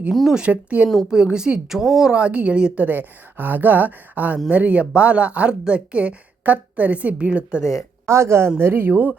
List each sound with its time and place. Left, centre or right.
0.1 s speech: centre
0.3 s a woman's voice: right
8.0 s speech: right
8.5 s speech: right